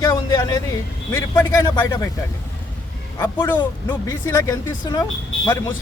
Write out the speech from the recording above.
ఉంది అనేది మీరు ఇప్పటికైనా బయట పెట్టండి. అప్పుడు నువ్వు బీసీలకు ఎంత ఇస్తున్నావు? మరి ముస్లిం.